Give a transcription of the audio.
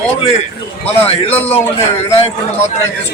Only మన ఇళ్లల్లో ఉండే వినాయకుడిని మాత్రమే.